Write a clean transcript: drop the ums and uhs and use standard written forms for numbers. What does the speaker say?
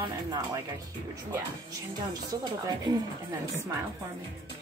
And not like a huge one. Yeah. Chin down just a little bit and then smile for me.